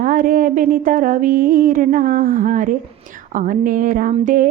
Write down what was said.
રે બેની તારા વીરના રે. અને રામદેવ.